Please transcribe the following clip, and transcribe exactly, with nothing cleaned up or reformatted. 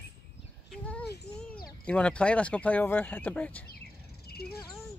You want to play? Let's go play over at the bridge.